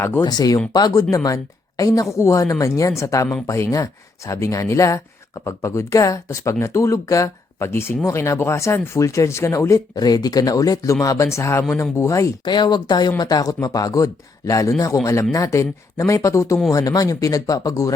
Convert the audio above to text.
Kasi yung pagod naman ay nakukuha naman yan sa tamang pahinga. Sabi nga nila, kapag pagod ka, tapos pag natulog ka, pagising mo kinabukasan, full charge ka na ulit. Ready ka na ulit lumaban sa hamon ng buhay. Kaya huwag tayong matakot mapagod, lalo na kung alam natin na may patutunguhan naman yung pinagpapaguran.